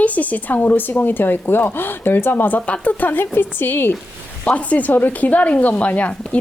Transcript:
KCC 창호로 시공이 되어 있고요. 열자마자 따뜻한 햇빛이 마치 저를 기다린 것 마냥.